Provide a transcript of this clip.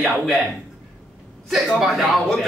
有嘅，即係唔係有，我。